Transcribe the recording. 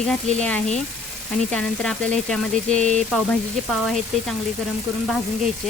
घातलेले आहे आणि त्यानंतर आपल्याला ह्याच्यामध्ये जे पावभाजीचे पाव आहेत ते चांगले गरम करून भाजून घ्यायचे.